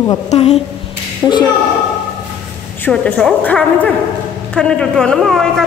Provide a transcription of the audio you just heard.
Tay nó sợ sợ cho số khăn chứ khăn nó chuột nó moi.